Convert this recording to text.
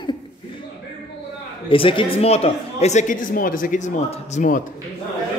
Esse aqui desmonta, ó. Esse aqui desmonta, esse aqui desmonta. Desmonta.